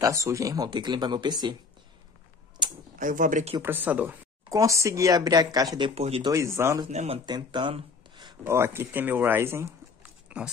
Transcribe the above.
Tá sujo, hein, irmão? Tem que limpar meu PC. Aí eu vou abrir aqui o processador. Consegui abrir a caixa depois de 2 anos, né, mano? Tentando. Ó, aqui tem meu Ryzen. Nossa.